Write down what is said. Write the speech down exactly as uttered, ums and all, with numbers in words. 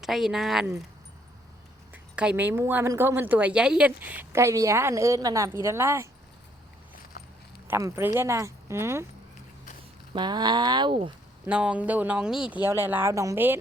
ใช่นาน ไข่ไม่มัวมันก็มันตัวใหญ่เย็นไข่มีอาหารเอิญมาหนาปีละล่า ทำเปลือนะอืม มา น้องดูน้องนี่เที่ยวแล้วลาวน้องเบส